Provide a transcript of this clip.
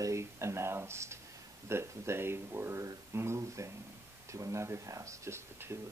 They announced that they were moving to another house, just the two.